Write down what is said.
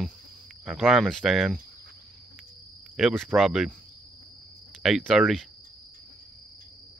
My climbing stand. It was probably 8:30.